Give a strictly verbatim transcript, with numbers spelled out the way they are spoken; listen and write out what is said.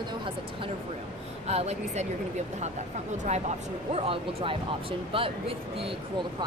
Though has a ton of room. Uh, like we said, you're gonna be able to have that front wheel drive option or all wheel drive option, but with the Corolla Cross